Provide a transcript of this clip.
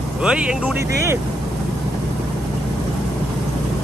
เฮ้ย เอ็งดูดีๆ